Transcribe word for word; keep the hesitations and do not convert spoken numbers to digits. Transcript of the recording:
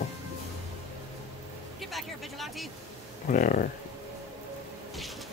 Get back here, vigilante! Whatever.